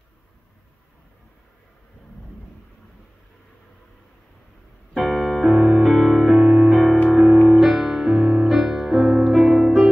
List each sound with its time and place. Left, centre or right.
4.9 s music: centre
6.3 s music: centre
6.7 s music: centre
7.1 s music: centre
7.5 s music: centre
8.2 s music: centre
8.5 s music: centre